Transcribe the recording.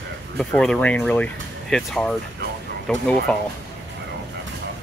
before the rain really hits hard. Don't know if I'll.